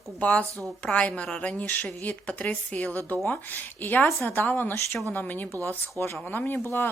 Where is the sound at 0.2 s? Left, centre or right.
Left.